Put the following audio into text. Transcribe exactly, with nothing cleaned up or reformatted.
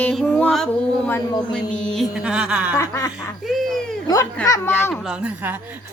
หัวปูมันบ่ ไม่มี หยุดห้ามมอง ยายจำลองนะคะ